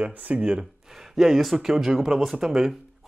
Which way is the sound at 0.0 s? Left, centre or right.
Right.